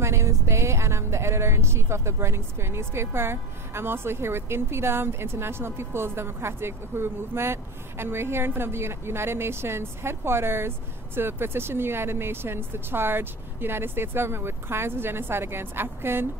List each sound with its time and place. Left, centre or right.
0.0 s speech: right